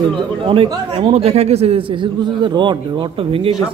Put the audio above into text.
অনেক এমনও দেখা গেছে যে চেসিস বুসিসের রডটা ভেঙে গেছে।